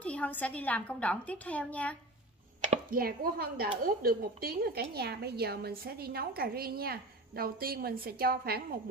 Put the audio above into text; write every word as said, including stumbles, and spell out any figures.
Thì Hân sẽ đi làm công đoạn tiếp theo nha. Gà của Hân đã ướp được một tiếng rồi cả nhà. Bây giờ mình sẽ đi nấu cà ri nha. Đầu tiên mình sẽ cho khoảng một.